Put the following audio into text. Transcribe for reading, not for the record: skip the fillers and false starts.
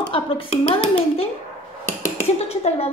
Aproximadamente 180 grados.